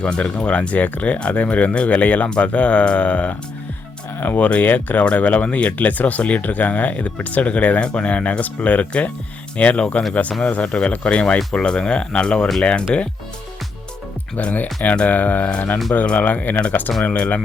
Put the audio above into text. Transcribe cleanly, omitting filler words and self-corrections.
வந்திருக்கு ஒரு 5 ஏக்கரு. அதே மாதிரி வந்து விலையெல்லாம் பார்த்தா ஒரு ஏக்கரோட விலை வந்து 8 லட்ச ரூபா சொல்லிகிட்டு இருக்காங்க. இது பிட்சடு கிடையாதுங்க, கொஞ்சம் நெகஸ்பிள் இருக்குது. நேரில் உட்காந்து பேசும்போது சற்று விலை குறையும் வாய்ப்பு உள்ளதுங்க. நல்ல ஒரு லேண்டு பாருங்கள். என்னோடய நண்பர்களெல்லாம், என்னோடய கஸ்டமர்கள் எல்லாமே.